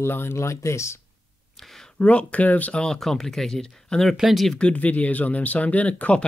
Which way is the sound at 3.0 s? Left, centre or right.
Centre.